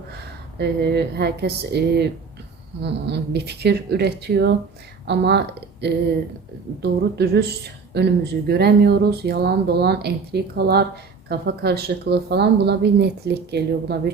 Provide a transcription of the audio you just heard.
Herkes bir fikir üretiyor ama doğru dürüst önümüzü göremiyoruz. Yalan dolan entrikalar, kafa karışıklığı falan, buna bir netlik geliyor. Buna bir